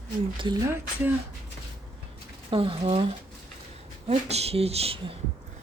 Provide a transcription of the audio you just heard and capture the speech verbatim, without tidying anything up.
Вентиляція. Ага. Очічі.